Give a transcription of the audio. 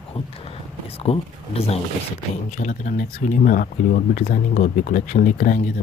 खुद इसको डिज़ाइन कर सकते हैं। इंशाअल्लाह ताला नेक्स्ट वीडियो में आपके लिए और भी डिज़ाइनिंग और भी कलेक्शन लेकर आएंगे।